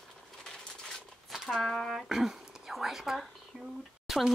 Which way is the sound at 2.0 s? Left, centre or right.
Centre.